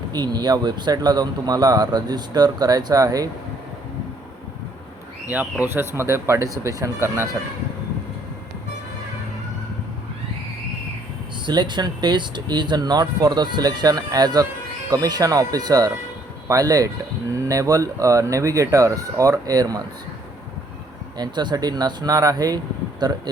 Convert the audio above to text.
In या वेबसाईटला जाऊन तुम्हाला रजिस्टर करायचं आहे या प्रोसेसमध्ये पार्टिसिपेशन करण्यासाठी. Selection test is not for the selection as a commission officer, pilot, naval navigators or airmans यांच्यासाठी नसणार आहे. तर.